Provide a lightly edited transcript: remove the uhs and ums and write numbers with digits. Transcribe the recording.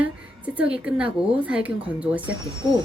세척이 끝나고 살균 건조가 시작됐고.